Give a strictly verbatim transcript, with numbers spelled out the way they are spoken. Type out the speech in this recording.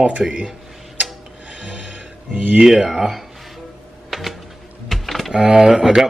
Coffee. Yeah. Uh, I got